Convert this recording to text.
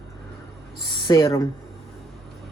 З сиром.